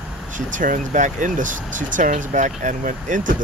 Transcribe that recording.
She turns back and went into the